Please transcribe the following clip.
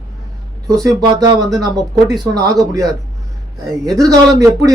ஜோசியம் பார்த்தா வந்து நம்ம கோட்டீஸ்வரன் ஆக முடியாது. எதிர்காலம் எப்படி